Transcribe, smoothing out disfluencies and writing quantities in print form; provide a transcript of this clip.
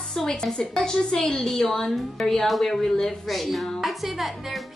So expensive. Let's just say Lyon area where we live right now. I'd say that their